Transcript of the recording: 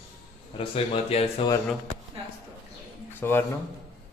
રસોઈમાં અત્યારે સવારનો નાસ્તો. સવારનો.